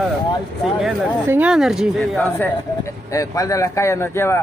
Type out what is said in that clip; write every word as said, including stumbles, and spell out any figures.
Sin energy. Sin energy. Entonces, ¿cuál de las calles nos lleva?